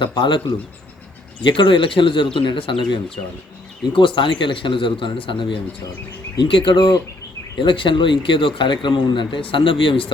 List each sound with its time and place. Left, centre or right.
0.0 s speech: left
1.5 s speech: left
7.6 s speech: left